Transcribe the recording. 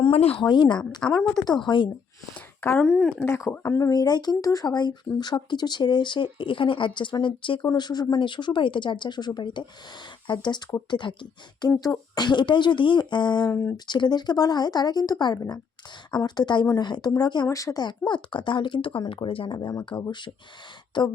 মানে হয়ই না, আমার মতে তো হয়ই না। কারণ দেখো, আমরা মেয়েরাই কিন্তু সবাই সব কিছু ছেড়ে এসে এখানে অ্যাডজাস্ট, মানে যে কোনো শ্বশুরবাড়িতে, যার যার শ্বশুরবাড়িতে অ্যাডজাস্ট করতে থাকি। কিন্তু এটাই যদি ছেলেদেরকে বলা হয়, তারা কিন্তু পারবে না। আমার তো তাই মনে হয়। তোমরাও কি আমার সাথে একমত? তাহলে কিন্তু কমেন্ট করে জানাবে আমাকে অবশ্যই। তো।